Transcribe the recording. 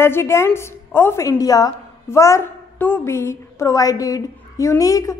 Residents of India were to be provided unique.